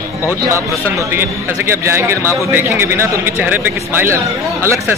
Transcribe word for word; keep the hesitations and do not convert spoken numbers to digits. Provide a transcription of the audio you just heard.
बहुत माँ प्रसन्न होती है। ऐसे कि आप जाएंगे माँ को देखेंगे भी ना तो उनके चेहरे पे एक स्माइल अलग सा।